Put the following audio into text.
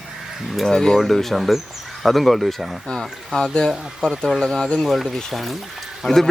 Gold fish ഉണ്ട്. അതും gold ഫിഷാണ്. ആ, അത് അപ്പുറത്തുള്ളത് അതും ഗോൾഡ് ഫിഷാണ്. ഇത്.